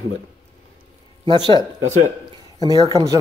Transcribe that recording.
But that's it. That's it. And the air comes in.